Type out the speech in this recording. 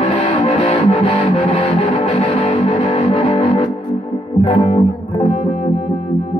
(no speech)